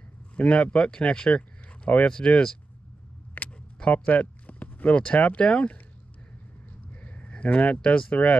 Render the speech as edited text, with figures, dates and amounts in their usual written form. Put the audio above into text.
In that butt connector, all we have to do is pop that little tab down, and that does the rest.